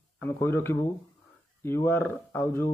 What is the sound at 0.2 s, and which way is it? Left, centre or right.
Speech, centre.